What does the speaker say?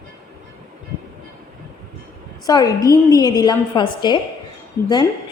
Sorry, ডিম দিয়ে দিলাম ফার্স্টে, দেন।